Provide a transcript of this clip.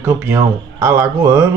Campeão alagoano.